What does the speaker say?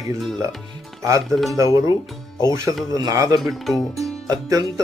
ಆಗಿರಲಿಲ್ಲ. ಆದ್ದರಿಂದ ಅವರು ಔಷಧದ ನಾದ ಬಿಟ್ಟು ಅತ್ಯಂತ.